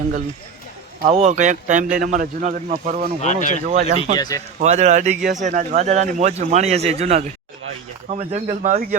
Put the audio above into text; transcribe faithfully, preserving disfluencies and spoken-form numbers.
જંગલ આવો કંઈક ટાઈમ લઈને અમારા જુનાગઢમાં ફરવાનું ઘણું છે, જોવા જવાનું. વાદળા અડી ગયા છે અને આજ વાદળાની મોજ માણીએ છીએ જુનાગઢ. અમે જંગલમાં આવી ગયા.